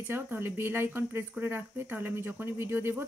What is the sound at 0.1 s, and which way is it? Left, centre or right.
Speech, right.